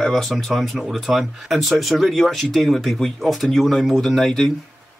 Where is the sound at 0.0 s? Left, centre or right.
Centre.